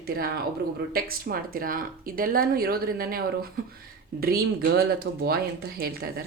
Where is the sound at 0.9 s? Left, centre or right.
Right.